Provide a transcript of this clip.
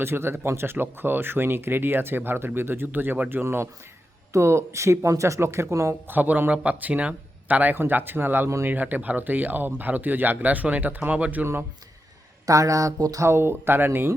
বলেছিল তাদের 50 লক্ষ সৈনিক রেডি আছে ভারতের বিরুদ্ধে যুদ্ধ যাবার জন্য। তো সেই 50 লক্ষের কোনো খবর আমরা পাচ্ছি না। তারা এখন যাচ্ছে না লালমনিরহাটে ভারতীয় যে আগ্রাসন এটা থামাবার জন্য। তারা কোথাও তারা নেই।